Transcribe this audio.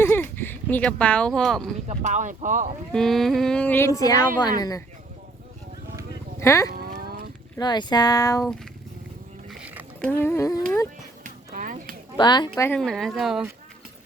มีกระเป๋าพร้อม มีกระเป๋าให้พ่อ ลินสิเอาบ่นั่นน่ะ ฮะ 120 ไป ไป ไปทางหน้าต่อ